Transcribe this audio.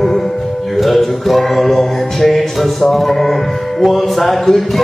You had to come along and change the song. Once I could.